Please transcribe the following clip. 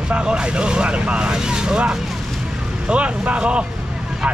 200块来，倒蚵仔200来，蚵仔200块。